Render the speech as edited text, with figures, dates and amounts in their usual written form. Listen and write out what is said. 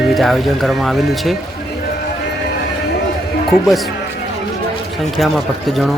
નિમિત્તે આયોજન કરવામાં આવેલું છે. ખૂબ જ સંખ્યામાં ભક્તજનો.